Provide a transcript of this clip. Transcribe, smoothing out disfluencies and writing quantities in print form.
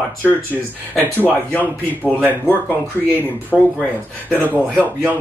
Our churches and to our young people and work on creating programs that are going to help young